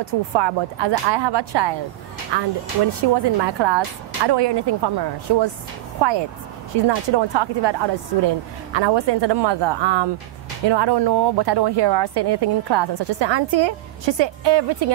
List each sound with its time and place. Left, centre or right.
0.0 s speech: right